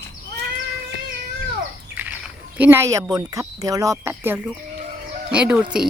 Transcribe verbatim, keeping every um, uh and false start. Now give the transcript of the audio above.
พี่นายอย่าบ่นครับ เดี๋ยวรอแป๊บเดียวลูก เนี่ยดูสิ